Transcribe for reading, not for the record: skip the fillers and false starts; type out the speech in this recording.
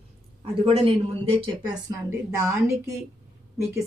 అది కూడా నేను ముందే చెప్పేస్తున్నాను అండి. దానికి మీకు.